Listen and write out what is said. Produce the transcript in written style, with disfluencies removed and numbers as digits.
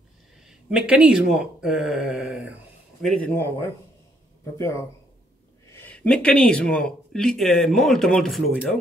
Meccanismo, vedete, nuovo, proprio meccanismo molto molto fluido.